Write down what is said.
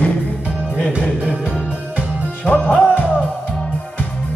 좋다.